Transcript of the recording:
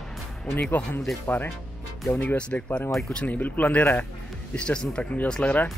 उन्हीं को हम देख पा रहे हैं या उन्हीं की वजह से देख पा रहे हैं, वहाँ कुछ नहीं, बिल्कुल अंधेरा है स्टेशन तक, मुझे ऐसा लग रहा है।